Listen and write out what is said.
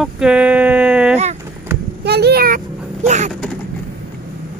Oke. Ya lihat, lihat.